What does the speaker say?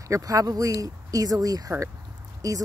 You're probably easily hurt, easily.